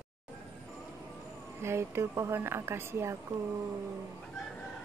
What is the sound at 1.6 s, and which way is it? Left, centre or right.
A woman's voice, right.